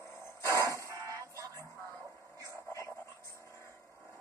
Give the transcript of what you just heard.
That's apropos.